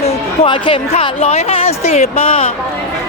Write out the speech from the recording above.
หัวเข็มขัด150อ่ะ